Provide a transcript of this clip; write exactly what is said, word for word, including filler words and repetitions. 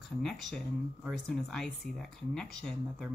connection, or as soon as I see that connection that they're